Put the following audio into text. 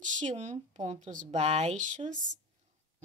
21 pontos baixos.